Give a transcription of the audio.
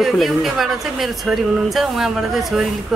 युकेबाट चाहिँ मेरो छोरी हुनुहुन्छ, उहाँबाट चाहिँ छोरीको।